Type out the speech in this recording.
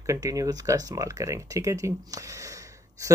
Continuous का इस्तेमाल करेंगे, ठीक है जी।